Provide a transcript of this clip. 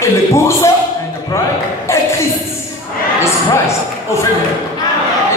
Et l'épouse And the bride est Christ. Is Christ. Au féminin.